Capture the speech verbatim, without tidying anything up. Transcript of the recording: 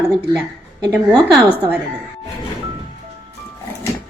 നടന്നിട്ടില്ല. എന്റെ മോക്ക് ആ അവസ്ഥ വരരുത്.